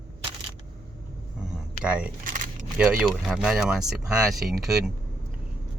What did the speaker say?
ไก่ เยอะอยู่นะครับ น่าจะประมาณ15 ชิ้นขึ้น